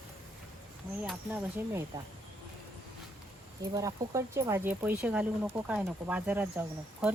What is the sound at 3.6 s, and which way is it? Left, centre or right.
Speech, centre.